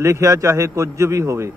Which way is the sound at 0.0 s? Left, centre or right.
Right.